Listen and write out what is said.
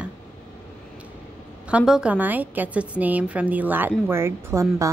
Plumbogummite gets its name from the Latin word plumbum,